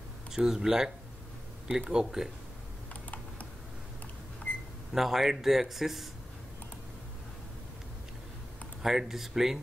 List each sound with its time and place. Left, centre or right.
0.3 s speech: centre
2.9 s computer keyboard: left
4.5 s cash register: left
4.9 s a man's voice: centre
8.8 s a man's voice: centre